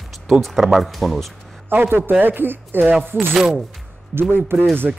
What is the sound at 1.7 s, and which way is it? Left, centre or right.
Speech, right.